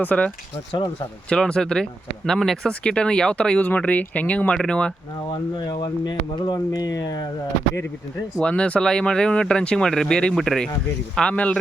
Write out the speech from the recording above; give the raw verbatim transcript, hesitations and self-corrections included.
Sir? ಚಲೋ ಅನ್ಸತ್ತೆ. ಚಲೋ ಅನ್ಸೈತ್ರಿ. ಚಲೋ. ನಮ್ಮ ನೆಕ್ಸಸ್ ಕಿಟನ್ನು ಯಾವ ಥರ ಯೂಸ್ ಮಾಡ್ರಿ, ಹೆಂಗೆ ಹೆಂಗೆ ಮಾಡ್ರಿ ನೀವು? ನಾವು ಒಂದು ಒಂದು ಮೇ ಮೊದಲು ಒಂದು ಮೇ ಬೇರೆ ಬಿಟ್ಟಿನಿ ರೀ. ಒಂದೇ ಸಲ ಏನು ಮಾಡ್ರಿ, ಡ್ರಂಚಿಂಗ್ ಮಾಡ್ರಿ, ಬೇರಿಗೆ ಬಿಟ್ರಿ. ಹಾಂ, ಬೇರೆ ಬಿಟ್ಟು. ಆಮೇಲೆ.